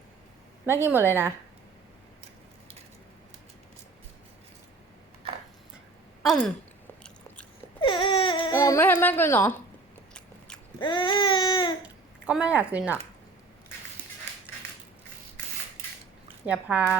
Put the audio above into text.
แม่กินหมดเลยนะ อืม โอ้ไม่ให้แม่กินเหรอ ก็แม่อยากกินอ่ะ อย่าพา